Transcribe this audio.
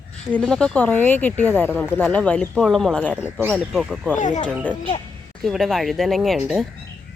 ഇതിൽ നിന്നൊക്കെ കുറേ കിട്ടിയതായിരുന്നു നമുക്ക്. നല്ല വലിപ്പമുള്ള മുളകായിരുന്നു. ഇപ്പോൾ വലിപ്പമൊക്കെ കുറഞ്ഞിട്ടുണ്ട്. ഇവിടെ വഴുതനങ്ങയുണ്ട്.